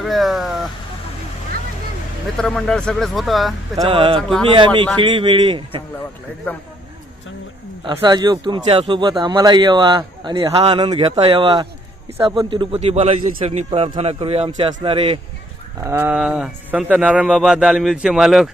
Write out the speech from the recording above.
सगळे मित्रमंडळ सगळेच होतं, त्याच्यामुळे चांगला आनंद तुम्ही आम्ही वाटला. खिळी मिळी. चांगलं वाटलं एकदम. असा योग तुमच्या सोबत आम्हाला यावा आणि हा आनंद घेता यावा हीच आपण तिरुपती बालाजीच्या चरणी प्रार्थना करूया. आमचे असणारे संत नारायण बाबा दाल मिलचे मालक.